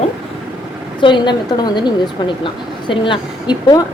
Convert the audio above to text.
So இந்த மெத்தடும் வந்து நீங்கள் யூஸ் பண்ணிக்கலாம், சரிங்களா? இப்போது.